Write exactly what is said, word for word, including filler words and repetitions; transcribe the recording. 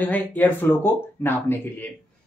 जो है air flow को नापने के लिए।